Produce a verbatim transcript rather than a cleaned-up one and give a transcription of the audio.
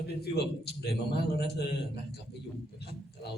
เป็น feel แบบเหนื่อยมามากแล้วนะเธอนะกลับไปอยู่ไปพักกับเรา